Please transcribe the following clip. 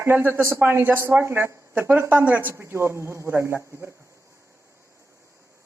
आपल्याला जर तसं पाणी जास्त वाटलं तर परत तांदळाची पिठीवरून भुरभुरावी लागते बरं का.